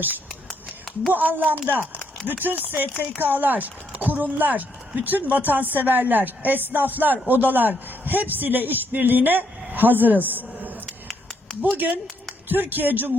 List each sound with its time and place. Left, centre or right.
1.1 s a woman's voice: right